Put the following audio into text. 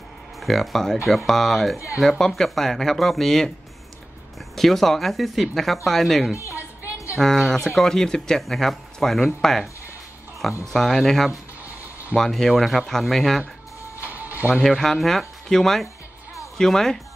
เกือบไปเกือบไปแล้วป้อมเกือบแตกนะครับ รอบนี้ kill 2 assist 10นะครับ ตาย1สกอร์ทีม 17 นะครับ ฝ่ายนู้น 8 ฝั่งซ้ายนะครับ วันเฮลนะครับ ทันไหมฮะ วันเฮลทันฮะ kill ไหม kill ไหม